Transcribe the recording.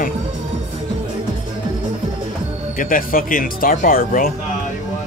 Get that fucking star power, bro. Nah, you want.